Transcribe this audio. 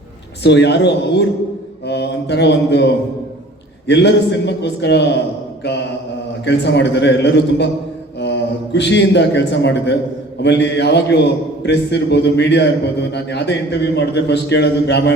So ಯಾರೋ ಅವ್ರು ಒಂಥರ ಒಂದು ಎಲ್ಲರೂ ಸಿನಿಮಾಕ್ಕೋಸ್ಕರ ಕೆಲಸ ಮಾಡಿದ್ದಾರೆ. ಎಲ್ಲರೂ ತುಂಬ ಖುಷಿಯಿಂದ ಕೆಲಸ ಮಾಡಿದೆ. ಆಮೇಲೆ ಯಾವಾಗಲೂ ಪ್ರೆಸ್ ಇರ್ಬೋದು, ಮೀಡಿಯಾ ಇರ್ಬೋದು, ನಾನು ಯಾವುದೇ ಇಂಟರ್ವ್ಯೂ ಮಾಡಿದ್ರೆ ಫಸ್ಟ್ ಕೇಳೋದು ಗ್ರಾಮಾಯಣ.